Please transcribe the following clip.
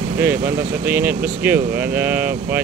Oke, pantau satu unit bus ada.